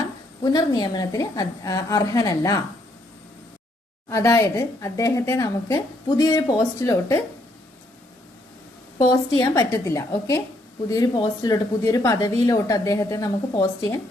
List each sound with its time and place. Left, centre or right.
0.4 s a woman's voice: centre
4.1 s a woman's voice: centre
9.0 s a woman's voice: centre